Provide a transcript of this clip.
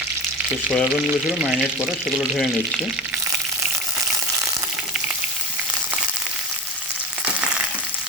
যে সয়াবিনগুলো ছিল ম্যারিনেট করা, সেগুলো ঢেলে নিচ্ছি।